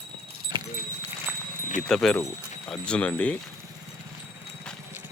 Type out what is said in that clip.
గిత్త పేరు అర్జున్ అండి.